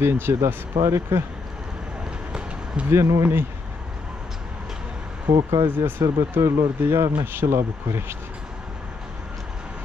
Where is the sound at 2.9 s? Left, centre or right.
Right.